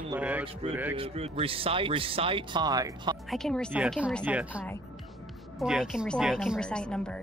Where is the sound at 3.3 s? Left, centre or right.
Centre.